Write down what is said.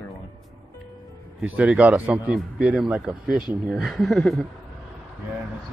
He said he got something bit him like a fish in here. Yeah.